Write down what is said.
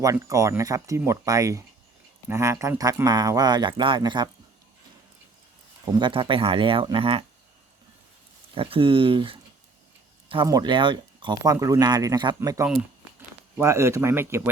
วันก่อนนะครับที่หมดไป นะฮะท่านทักมาว่าอยากได้นะครับ ผมก็ทักไปหาแล้วนะฮะ ก็คือ ถ้าหมดแล้วขอความกรุณาเลยนะครับ ไม่ต้อง ว่าเออทำไมไม่เก็บไว้